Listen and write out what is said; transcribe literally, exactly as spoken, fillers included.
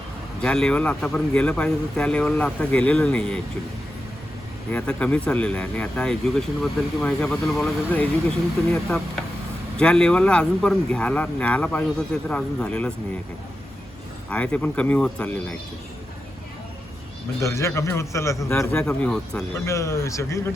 ज्या लेवलला आतापर्यंत गेलं पाहिजे होतं त्या लेवलला आता गेलेलं नाही आहे ॲक्च्युली. हे आता कमी चाललेलं आहे. आणि आता एज्युकेशनबद्दल किंवा ह्याच्याबद्दल बोलायचं तर एज्युकेशन त्यांनी आता ज्या लेवलला अजूनपर्यंत घ्यायला न्यायला पाहिजे होतं ते तर अजून झालेलंच नाही आहे. काय आहे ते पण कमी होत चाललेलं आहे ॲक्च्युली. म्हणजे दर्जा कमी होत चालला असं तुमचं दर्जा कमी होत चाललेला पण अं, सगळीकडे.